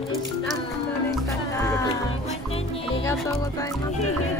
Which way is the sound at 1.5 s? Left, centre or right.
Centre.